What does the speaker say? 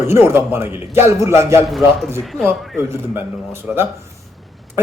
Yine oradan bana geliyor. Gel vur lan gel vur, rahatla diyecektim ama öldürdüm ben de onu o sırada.